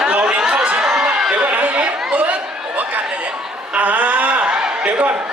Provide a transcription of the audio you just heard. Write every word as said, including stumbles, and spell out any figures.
เราเน้นเข้าชิดเดี๋ยวก่อนนะ ผมว่ากันอย่างเงี้ย อ่า เดี๋ยวก่อน